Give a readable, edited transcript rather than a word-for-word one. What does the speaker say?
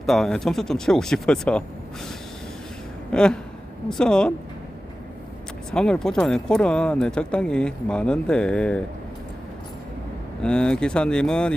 점수 좀 채우고 싶어서. 우선 상을 보죠. 콜은 적당히 많은데 기사님은.